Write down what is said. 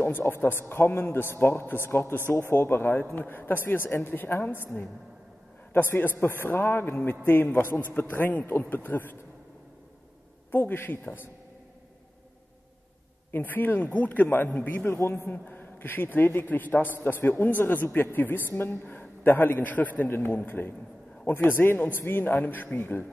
Uns auf das Kommen des Wortes Gottes so vorbereiten, dass wir es endlich ernst nehmen, dass wir es befragen mit dem, was uns bedrängt und betrifft. Wo geschieht das? In vielen gut gemeinten Bibelrunden geschieht lediglich das, dass wir unsere Subjektivismen der Heiligen Schrift in den Mund legen. Und wir sehen uns wie in einem Spiegel.